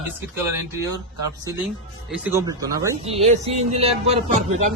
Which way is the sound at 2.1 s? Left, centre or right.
Centre.